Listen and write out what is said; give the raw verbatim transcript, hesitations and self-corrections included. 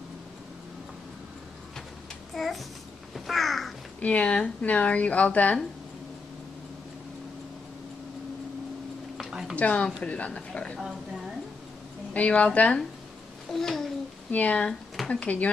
Yeah, now are you all done? I think Don't put it on the floor. Are you all done? Are you all done? Yeah. Okay, you